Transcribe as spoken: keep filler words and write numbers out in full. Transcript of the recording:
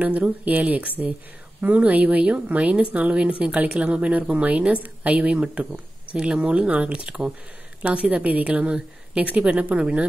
வந்துடும்? ஏழு எக்ஸு. மூணு ஐஒயும் மைனஸ் நாலு ஒய் என்ன செய்யும்? கழிக்கலாமா? அப்போ என்ன இருக்கும்? மைனஸ் ஐஒய் மட்டும் இருக்கும், சரிங்களா? மூணு நாலு கழிச்சிருக்கோம். லாஸ்ட் இதை அப்படி எழுதிக்கலாமா? நெக்ஸ்ட் இப்போ என்ன பண்ணணும் அப்படின்னா.